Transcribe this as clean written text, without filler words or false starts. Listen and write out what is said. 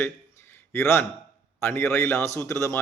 Iran അണിയറയിൽ ആസൂത്രിതമായി.